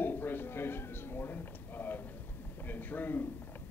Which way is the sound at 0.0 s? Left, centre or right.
Left.